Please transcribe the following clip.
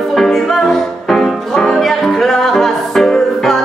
Fond du bain, première Clara se va.